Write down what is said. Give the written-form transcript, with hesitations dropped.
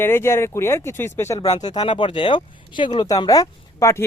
AGR এর courier কিছু special branch থানা পর্যায়েও সেগুলোতে আমরা পাঠিয়ে।